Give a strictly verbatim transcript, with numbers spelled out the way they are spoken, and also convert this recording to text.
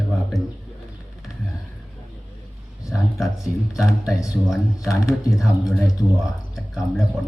ว่าเป็น ศาลตัดสินศาลไต่สวนศาลยุติธรรมอยู่ในตัวแต่กรรมและผล